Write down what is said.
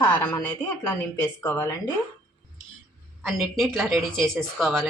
కారం అనేది అట్లా నింపేసుకోవాలండి. అన్నిటినీ ఇట్లా రెడీ చేసేసుకోవాలి.